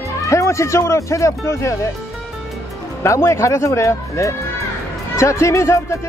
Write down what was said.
행원실 쪽으로 최대한 붙어주세요. 네. 나무에 가려서 그래요. 네. 자, 팀 인사 부탁드립니다.